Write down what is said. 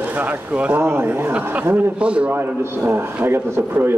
Oh yeah, I mean, it's fun to ride. I got this Aprilia.